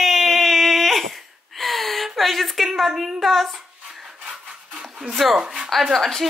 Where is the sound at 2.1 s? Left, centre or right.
Centre.